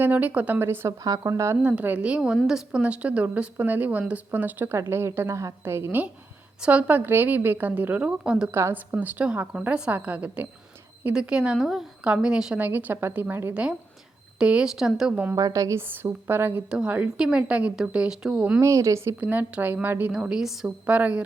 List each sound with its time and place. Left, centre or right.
0.0 s a woman's voice: right
1.0 s a woman's voice: right
1.6 s a woman's voice: right
6.6 s a woman's voice: centre
8.7 s a woman's voice: right
12.5 s a woman's voice: right; by 15.2 s centre
15.4 s a woman's voice: right
15.9 s a woman's voice: right
16.6 s a woman's voice: centre
18.6 s a woman's voice: right
19.2 s a woman's voice: right
20.1 s a woman's voice: centre
20.8 s a woman's voice: centre